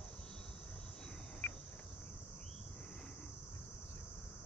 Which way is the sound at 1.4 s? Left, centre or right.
Left.